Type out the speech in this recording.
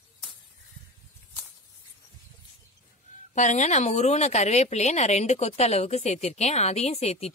பாருங்க, நம்ம உருவன கருவேப்பிலையை நான் 2 கொத்து அளவுக்கு சேர்த்திருக்கேன். அதையும் சேர்த்திட்டு.